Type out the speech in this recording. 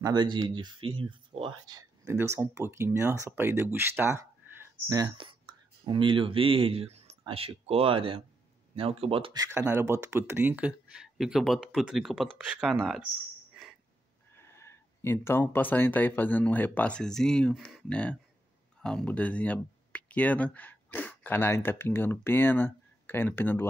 Nada de firme, forte, entendeu? Só um pouquinho mesmo, só para ir degustar, né? O milho verde, a chicória, né? O que eu boto pros canários eu boto pro trinca, e o que eu boto pro trinca eu boto pros canários. Então o passarinho tá aí fazendo um repassezinho, né? A mudazinha pequena, o canarinho tá pingando pena, caindo pena do